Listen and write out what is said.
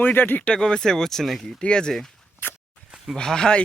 মেমোরিটা ঠিকঠাকভাবে সেভ হচ্ছে নাকি, ঠিক আছে ভাই।